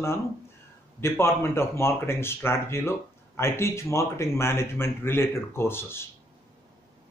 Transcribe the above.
Department of marketing స్ట్రాటజీలో I teach marketing management related courses.